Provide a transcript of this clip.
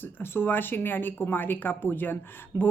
सुवासिनी आणि कुमारिका पूजन.